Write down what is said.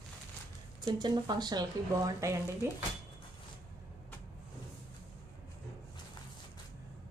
చిన్న చిన్న ఫంక్షన్లకి బాగుంటాయండి ఇవి.